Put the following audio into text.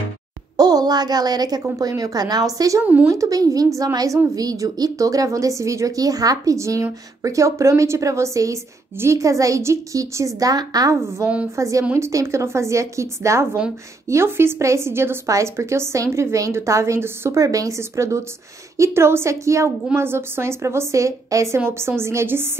Olá, galera que acompanha o meu canal, sejam muito bem-vindos a mais um vídeo. E tô gravando esse vídeo aqui rapidinho, porque eu prometi pra vocês dicas aí de kits da Avon. Fazia muito tempo que eu não fazia kits da Avon e eu fiz pra esse Dia dos Pais, porque eu sempre vendo, tá? Vendo super bem esses produtos e trouxe aqui algumas opções pra você. Essa é uma opçãozinha de